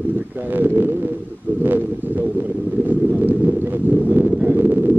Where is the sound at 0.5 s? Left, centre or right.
Right.